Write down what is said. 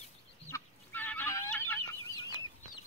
(no speech)